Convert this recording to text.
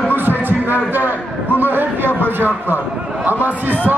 Bu seçimlerde bunu hep yapacaklar. Ama siz